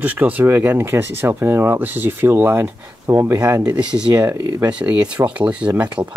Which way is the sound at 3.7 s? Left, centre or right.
Centre.